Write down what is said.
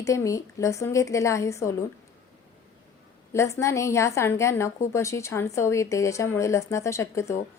इथे मी लसूण घेतलेला आहे सोलून. लसणाने ह्या सांडग्यांना खूप अशी छान चव येते, त्याच्यामुळे लसणाचा शक्यतो.